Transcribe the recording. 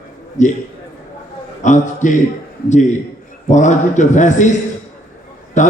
যে আজকে যে পরাজিত ফ্যাসিস্ট।